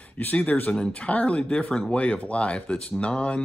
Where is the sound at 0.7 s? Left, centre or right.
Left.